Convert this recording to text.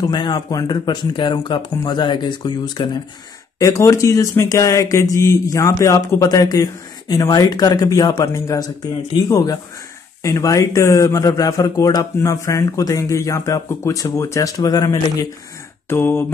तो मैं आपको 100% कह रहा हूँ कि आपको मज़ा आएगा इसको यूज़ करने में। एक और चीज़ इसमें क्या है कि जी यहाँ पे आपको पता है कि इनवाइट करके भी आप अर्निंग कर सकते हैं, ठीक हो गया। इनवाइट मतलब रेफर कोड अपना फ्रेंड को देंगे, यहाँ पे आपको कुछ वो चेस्ट वगैरह मिलेंगे, तो।